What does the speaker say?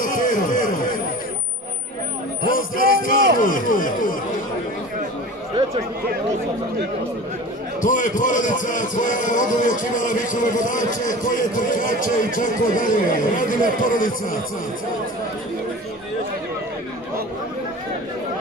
Pero. Pozdrav Karlu. To je porodica koja je oduvijek imala bikove vodače, konje trkače i tako dalje. Radina porodica.